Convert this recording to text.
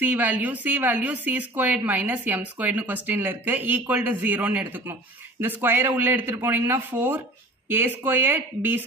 C value c squared minus m ஸ்கொயர்னு கொஸ்டினில் இருக்குது. ஈக்குவல் டு ஜீரோன்னு எடுத்துக்கணும். இந்த ஸ்கொயரை உள்ளே எடுத்துகிட்டு போனீங்கன்னா 4 a squared b.